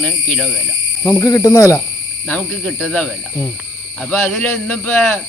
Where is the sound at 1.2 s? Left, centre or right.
Left.